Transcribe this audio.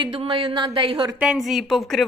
Думаю, треба і гортензії повкривати.